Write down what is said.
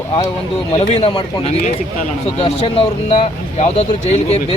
ಆ ಒಂದು ಮನವಿನ ಮಾಡ್ಕೊಂಡಿದ್ದೀವಿ. ಸೊ ದರ್ಶನ್ ಅವ್ರನ್ನ ಯಾವುದಾದ್ರೂ ಜೈಲಿಗೆ ಬೇರೆ.